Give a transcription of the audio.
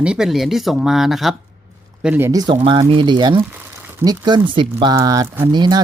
อันนี้เป็นเหรียญที่ส่งมานะครับ เป็นเหรียญที่ส่งมามีเหรียญ นิกเกิล10 บาท อันนี้น่า